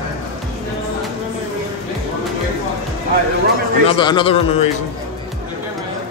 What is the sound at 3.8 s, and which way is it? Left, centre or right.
Speech, centre.